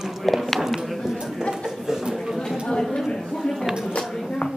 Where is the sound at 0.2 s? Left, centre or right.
Centre.